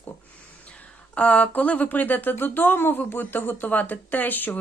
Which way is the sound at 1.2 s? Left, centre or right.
Left.